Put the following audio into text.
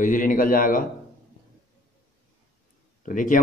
Easily निकल जाएगा। तो देखिए।